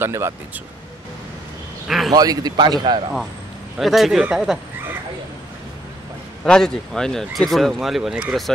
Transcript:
धन्यवाद दिन्छु। म अलिकति पानी खाएर आउँछु। यता यता यता यता राजुजी। होइन, ठिक छ, उहाँले भनेको कुरा।